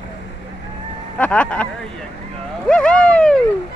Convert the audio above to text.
There you go. Woohoo!